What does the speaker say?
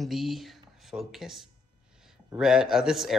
The focus red, this